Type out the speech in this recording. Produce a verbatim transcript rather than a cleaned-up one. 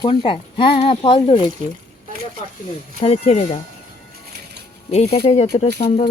কোনটা? হ্যাঁ হ্যাঁ, ফল ধরেছে, তাহলে ছেড়ে দাও। এইটাকে যতটা সম্ভব।